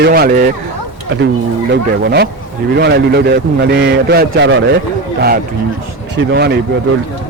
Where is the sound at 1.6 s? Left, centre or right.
Right.